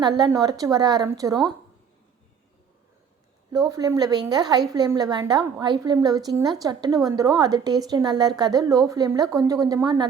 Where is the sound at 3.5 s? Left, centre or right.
Centre.